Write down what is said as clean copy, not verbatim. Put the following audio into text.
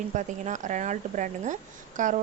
பார்த்தீங்கன்னா ரெனால்ட் பிராண்டுங்க. காரோட.